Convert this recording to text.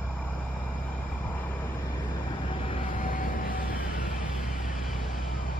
(no speech)